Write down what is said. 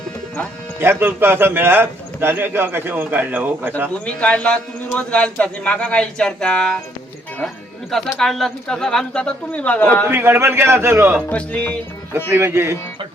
हा? ह्या तुमका असा मेळा जाणे किंवा कसे होऊन काढला हो कसा? आता तुम्ही काढला, तुम्ही रोज घालतात आणि माका काय विचारता? हा? तुम्ही कसा काढला, तुम्ही कसा घालू आता तुम्ही बघा. हो, तुम्ही गडबड केला सर्व. कसली? कसली म्हणजे?